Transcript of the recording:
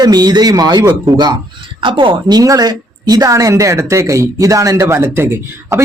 മീതെയുമായി വെക്കുക. അപ്പോ നിങ്ങൾ ഇതാണ് എന്റെ ഇടത്തെ കൈ, ഇതാണ് എന്റെ വലത്തെ കൈ. അപ്പൊ